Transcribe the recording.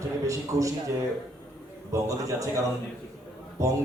থেকে বেশি খুশি যে বঙ্গতে যাচ্ছে, কারণ বঙ্গ।